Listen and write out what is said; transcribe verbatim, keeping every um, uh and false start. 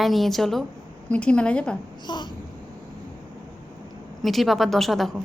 নিয়ে চলো। মিঠি মেলায় যাবা? মিঠির পাপার দশা দেখো।